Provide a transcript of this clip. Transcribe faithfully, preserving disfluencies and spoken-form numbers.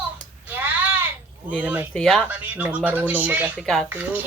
Yan. Hindi naman siya na marunong mag-asikaso yun.